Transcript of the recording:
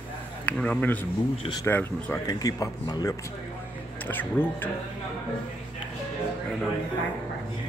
You know, I'm in this bougie establishment, so I can't keep popping my lips. That's rude. And